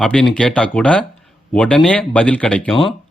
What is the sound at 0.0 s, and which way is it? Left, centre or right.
Speech, centre.